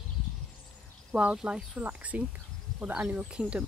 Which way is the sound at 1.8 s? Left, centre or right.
Right.